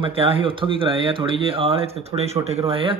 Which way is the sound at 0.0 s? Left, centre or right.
Right.